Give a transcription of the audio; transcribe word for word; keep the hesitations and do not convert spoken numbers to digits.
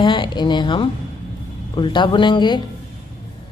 हैं, इन्हें हम उल्टा बुनेंगे।